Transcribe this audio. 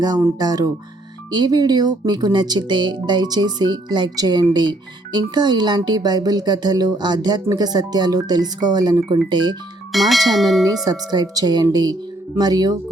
ఉంటారు. ఈ వీడియో మీకు నచ్చితే దయచేసి లైక్ చేయండి. ఇంకా ఇలాంటి బైబిల్ కథలు, ఆధ్యాత్మిక సత్యాలు తెలుసుకోవాలనుకుంటే మా ఛానల్ని సబ్స్క్రైబ్ చేయండి మరియు.